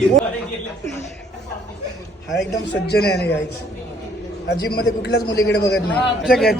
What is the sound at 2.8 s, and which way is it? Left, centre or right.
Speech, left.